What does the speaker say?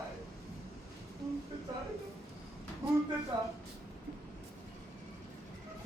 ভুলতে চায় না, ভুলতে চায়।